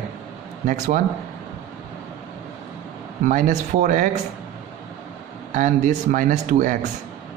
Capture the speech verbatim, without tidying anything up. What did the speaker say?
Next one, minus four x and this minus two x.